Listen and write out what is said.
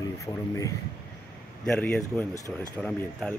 El informe de riesgo de nuestro gestor ambiental.